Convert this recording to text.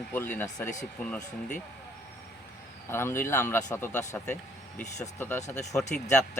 পল্লী নার্সারি, শিবপুর, নরসিংদী। আলহামদুলিল্লাহ, আমরা সততার সাথে, বিশ্বস্ততার সাথে সঠিক জাতটা।